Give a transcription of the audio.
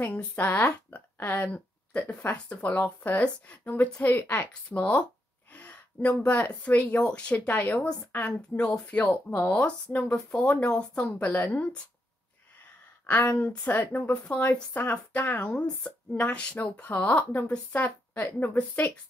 Things there that the festival offers. Number 2, Exmoor. Number 3, Yorkshire Dales and North York Moors. Number 4, Northumberland. And number 5, South Downs National Park. Number 6,